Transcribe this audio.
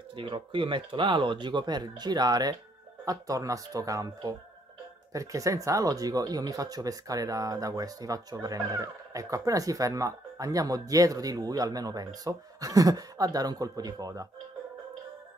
Di Croc. Io metto l'analogico per girare attorno a sto campo, perché senza analogico io mi faccio pescare da questo, mi faccio prendere. Ecco, appena si ferma andiamo dietro di lui, almeno penso, a dare un colpo di coda.